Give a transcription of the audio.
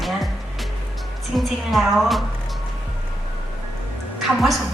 เนี่ย จริงๆแล้ว คำว่าสม